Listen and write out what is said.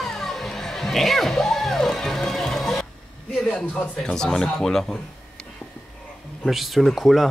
Wir werden trotzdem Kannst du meine Cola holen? Möchtest du eine Cola